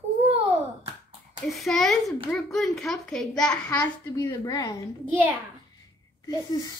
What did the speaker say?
Cool. It says Brooklyn Cupcake. That has to be the brand. Yeah. This is